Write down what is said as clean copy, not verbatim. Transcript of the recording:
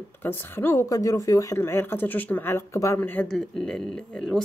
كنسخنوه وكنديروا فيه واحد المعلقة حتى جوج المعالق كبار من هاد.